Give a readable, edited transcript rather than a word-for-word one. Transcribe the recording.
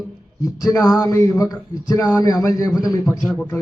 ఇచ్చిన హామీ అమలు చేయకపోతే మీ పక్షాన కొట్లాడే.